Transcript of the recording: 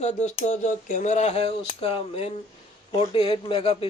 तो दोस्तों जो कैमरा है उसका मेन 48 मेगापिक्सल।